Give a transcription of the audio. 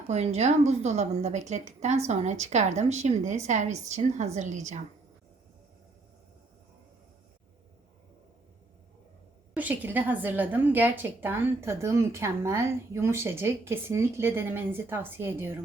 Boyunca buzdolabında beklettikten sonra çıkardım. Şimdi servis için hazırlayacağım. Bu şekilde hazırladım. Gerçekten tadı mükemmel, yumuşacık. Kesinlikle denemenizi tavsiye ediyorum.